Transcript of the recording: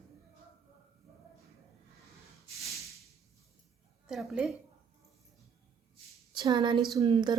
तर आपले छान आणि सुंदर.